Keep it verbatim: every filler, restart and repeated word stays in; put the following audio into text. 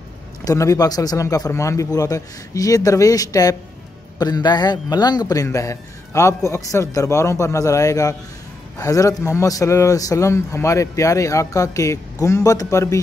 तो नबी पाक सल्लल्लाहु अलैहि वसल्लम का फरमान भी पूरा होता है। ये दरवेश टाइप परिंदा है, मलंग परिंदा है, आपको अक्सर दरबारों पर नज़र आएगा। हज़रत मोहम्मद सल्लल्लाहु अलैहि वसल्लम हमारे प्यारे आका के गुंबद पर भी।